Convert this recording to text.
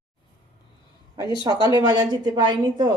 আজ সকালে বাজার যেতে পারিনি তো।